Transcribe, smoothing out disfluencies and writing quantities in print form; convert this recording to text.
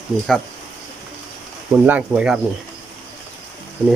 นี่ครับ หุ่นร่างสวยครับนี่ อันนี้